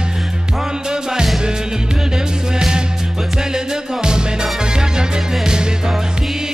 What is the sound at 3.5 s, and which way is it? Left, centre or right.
Music, right.